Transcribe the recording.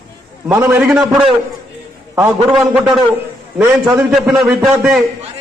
మనం ఎదిగినప్పుడు ఆ గురువు అనుకుంటాడు, నేను చదివి చెప్పిన విద్యార్థి.